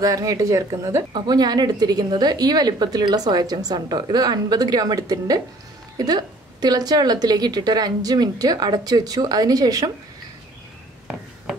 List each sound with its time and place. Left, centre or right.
0.0 s speech: right
1.1 s a woman's voice: right